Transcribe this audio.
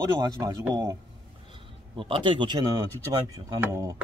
어려워하지 마시고 뭐 배터리 교체는 직접 하십시오. 뭐.